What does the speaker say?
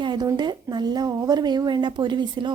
ആയതുകൊണ്ട് നല്ല over wave വേണ്ട, അപ്പോൾ ഒരു വിസിലോ.